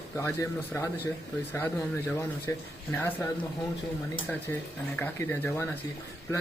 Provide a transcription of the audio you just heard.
તો આજે એમનું શ્રાદ્ધ છે, તો એ શ્રાદ્ધમાં અમને જવાનું છે. અને આ શ્રાદ્ધમાં હું છું, મનીષા છે અને કાકી ત્યાં જવાના છીએ. પ્લસ.